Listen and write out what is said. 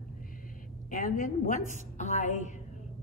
And then once I